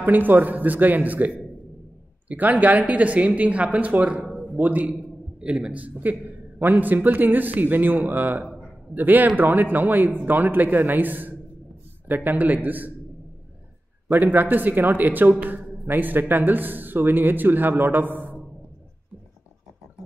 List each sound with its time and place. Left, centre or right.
0.0 s a man's voice: right
14.1 s speech: right
15.4 s a sound: right
15.9 s speech: right